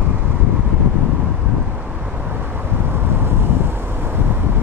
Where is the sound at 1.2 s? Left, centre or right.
Right.